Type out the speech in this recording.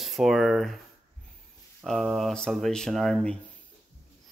For Salvation Army.